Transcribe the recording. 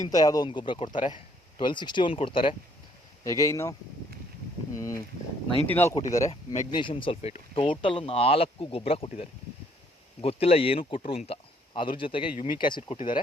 ಇಂಥ ಯಾವುದೋ ಒಂದು ಗೊಬ್ಬರ ಕೊಡ್ತಾರೆ, 1261 ಕೊಡ್ತಾರೆ, ಎಗೈನು 19 ಕೊಟ್ಟಿದ್ದಾರೆ, magnesium sulphate. Total 4 ಗೊಬ್ಬರ ಕೊಟ್ಟಿದ್ದಾರೆ. ಗೊತ್ತಿಲ್ಲ ಏನು ಕೊಟ್ಟರು ಅಂತ. ಅದ್ರ ಜೊತೆಗೆ ಯುಮಿಕ್ ಆ್ಯಸಿಡ್ ಕೊಟ್ಟಿದ್ದಾರೆ.